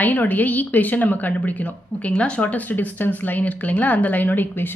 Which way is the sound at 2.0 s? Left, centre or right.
Left.